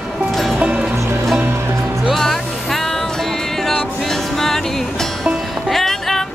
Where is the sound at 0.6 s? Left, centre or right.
Centre.